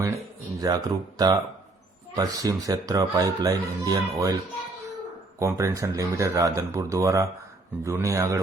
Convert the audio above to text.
જાગૃતતા પશ્ચિમ ક્ષેત્ર pipeline Indian oil corporation limited, Radhanpur દ્વારા જૂની.